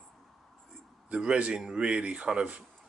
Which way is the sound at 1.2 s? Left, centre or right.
Right.